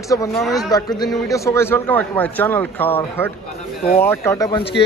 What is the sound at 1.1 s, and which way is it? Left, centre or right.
A man's voice, centre.